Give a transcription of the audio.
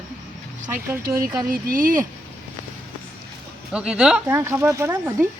Cycle ચોરી કરવી હતી. શું કીધું? તને ખબર પડે બધી?